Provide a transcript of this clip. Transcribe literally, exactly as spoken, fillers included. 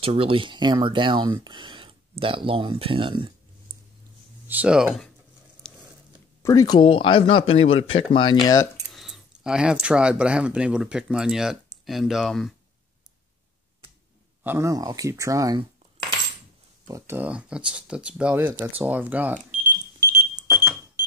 To really hammer down that long pin. So, pretty cool. I have not been able to pick mine yet. I have tried, but I haven't been able to pick mine yet. And um, I don't know. I'll keep trying. But uh, that's, that's about it. That's all I've got.